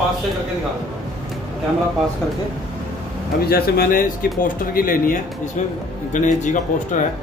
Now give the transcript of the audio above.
पास से करके दिखा दूँगा, कैमरा पास करके। अभी जैसे मैंने इसकी पोस्टर की लेनी है, इसमें गणेश जी का पोस्टर है।